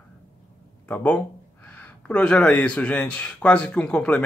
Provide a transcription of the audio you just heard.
Tá bom? Por hoje era isso, gente. Quase que um complemento.